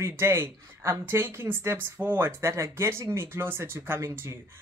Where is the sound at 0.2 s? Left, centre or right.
Right.